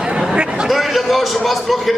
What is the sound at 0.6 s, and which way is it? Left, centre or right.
A man's voice, centre.